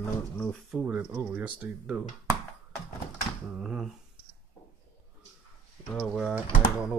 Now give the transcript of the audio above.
No food. Oh, yes they do. Oh, well, I ain't gonna.